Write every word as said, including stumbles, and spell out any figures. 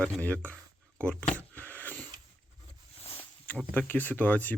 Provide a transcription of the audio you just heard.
Як корпус. От такі ситуації.